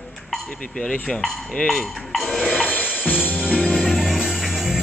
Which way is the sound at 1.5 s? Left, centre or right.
Left.